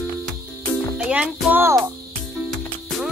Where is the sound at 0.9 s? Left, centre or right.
Centre.